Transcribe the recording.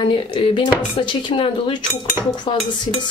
Yani benim aslında çekimden dolayı çok çok fazlasıyla.